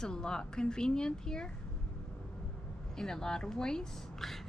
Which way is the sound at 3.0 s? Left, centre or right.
Centre.